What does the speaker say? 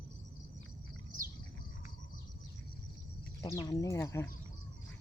ประมาณนี้แหละค่ะ